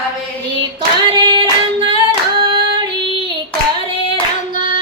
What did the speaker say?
ઈ કરે રંગ રોળી, કરે રંગ.